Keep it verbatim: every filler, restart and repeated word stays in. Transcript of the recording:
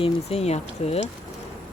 Belediyemizin yaptığı.